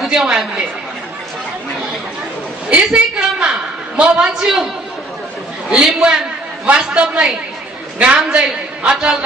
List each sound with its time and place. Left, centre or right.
0.0 s a sound: centre
2.9 s a man's voice: centre
5.7 s a man's voice: centre